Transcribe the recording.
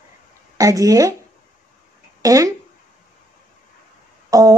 ادي اهي N O.